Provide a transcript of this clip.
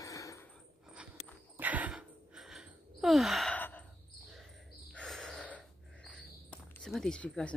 Oh. Some of these people are